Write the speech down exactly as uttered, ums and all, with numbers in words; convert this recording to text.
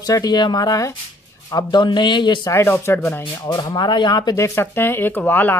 Offset ये हमारा है, अप डाउन नहीं है, ये साइड ऑफसेट बनाएंगे। और हमारा यहाँ पे देख सकते हैं एक वाल आ।